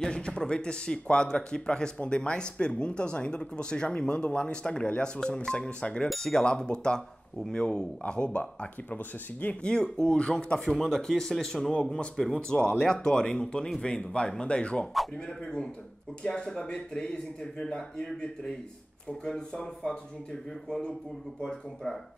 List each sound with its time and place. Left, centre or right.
0.0 s a man's voice: centre
6.0 s a man's voice: centre; by 9.6 s left
9.6 s a man's voice: centre
21.4 s a man's voice: centre